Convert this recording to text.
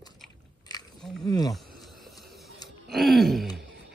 嗯。